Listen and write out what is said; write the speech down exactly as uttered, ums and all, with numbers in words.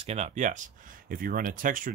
Skin up, yes. If you run a textured